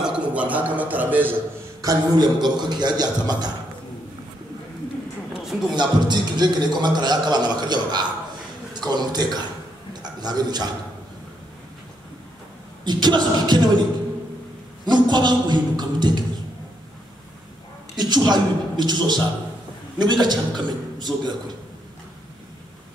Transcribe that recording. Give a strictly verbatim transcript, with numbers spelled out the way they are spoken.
Ko mu Rwanda haka amatara meza, kandi n'uriya mugabo ko akiyajyatsa amatara. Ndi umunyapolitiki, nje nkeneye ko amatara yaka, abana bakarya, bagahaga, tukabona umutekano. Nta bindi nshaka. Ikibazo gikenewe ni iki? Ni uko habaho guhinduka mu bitekerezo. Icyo uhaye ubu nicyo uzosarura. Niwiga cyane ukamenya, uzogera kure.